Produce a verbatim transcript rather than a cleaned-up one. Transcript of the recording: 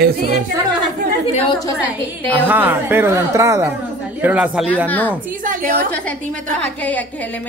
Eso es. De ocho centímetros. Ajá, pero la entrada. Pero la salida no. Sí salió. De ocho centímetros aquella que le